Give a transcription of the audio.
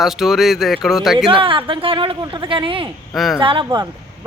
ఆ స్టోరీ ఎక్కడో తగ్గిందా? అర్థం కాని వాళ్ళకి ఉంటది కానీ చాలా బాగుంది.